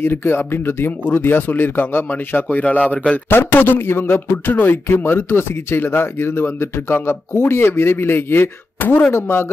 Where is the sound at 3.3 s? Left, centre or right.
Left.